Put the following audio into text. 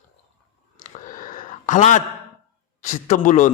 అలా చిత్తంబులో.